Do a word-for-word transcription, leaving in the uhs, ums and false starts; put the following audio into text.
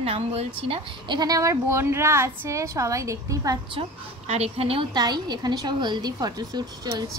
নাম বলছি না। এখানে আমার বোনরা আছে, সবাই দেখতেই পাচ্ছ। আর এখানেও তাই, এখানে সব হলদি ফটোশ্যুট চলছে।